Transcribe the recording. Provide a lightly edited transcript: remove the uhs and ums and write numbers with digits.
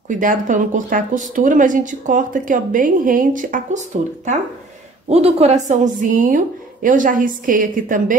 Cuidado para não cortar a costura, mas a gente corta aqui, ó, bem rente a costura, tá? O do coraçãozinho, eu já risquei aqui também.